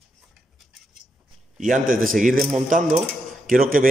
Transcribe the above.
Y antes de seguir desmontando, quiero que